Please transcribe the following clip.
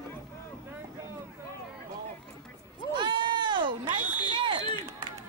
Oh, nice tip.